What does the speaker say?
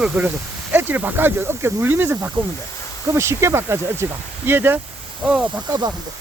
걸려서 엣지를 바꿔줘. 어깨 눌리면서 바꾸면 돼. 그러면 쉽게 바꿔줘, 엣지가. 이해돼? 바꿔봐, 한번.